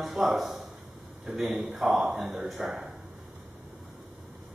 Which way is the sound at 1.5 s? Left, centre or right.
Right.